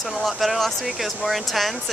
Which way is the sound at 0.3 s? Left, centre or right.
Centre.